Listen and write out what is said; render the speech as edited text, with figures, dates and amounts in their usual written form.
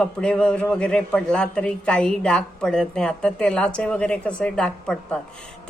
कपडेवर वगैरे पडला तरी काही डाग पडत नाही. आता तेलाचे वगैरे कसे डाग पडतात.